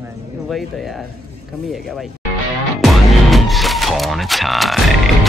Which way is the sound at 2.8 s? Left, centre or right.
Centre.